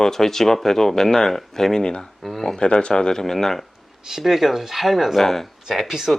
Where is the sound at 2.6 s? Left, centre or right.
Left; by 3.6 s centre.